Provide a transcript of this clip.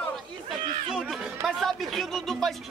Isso é absurdo, mas sabe que o Dudu faz.